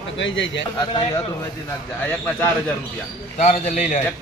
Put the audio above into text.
કઈ જાય છે? આ તો એ હતું વેચી નાખજે. આ એકના 4000 રૂપિયા. 4000 લઈ લે.